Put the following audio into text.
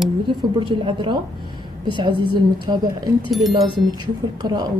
موجودة في برج العذراء، بس عزيزي المتابع أنت اللي لازم تشوف القراءة.